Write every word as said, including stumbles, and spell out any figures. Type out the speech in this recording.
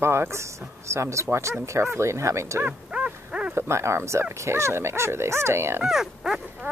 Box, so I'm just watching them carefully and having to put my arms up occasionally to make sure they stay in.